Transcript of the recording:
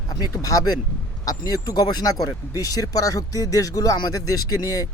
আপনি একটু ভাবেন, আপনি একটু গবেষণা করেন। বিশ্বের পরাশক্তি দেশগুলো আমাদের দেশকে নিয়ে।